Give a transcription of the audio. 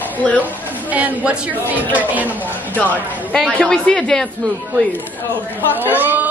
Blue. And what's your favorite animal? Dog. And can we see a dance move, please? Oh, God.